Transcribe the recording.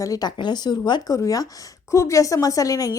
मसाले टाकायला सुरुवात करूया. खूप जास्त मसाले नाही.